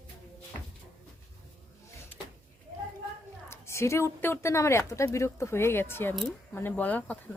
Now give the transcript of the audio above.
সিঁড়ি উঠতে উঠতে না আমার এতটা বিরক্ত হয়ে গেছি আমি, মানে বলার কথা না।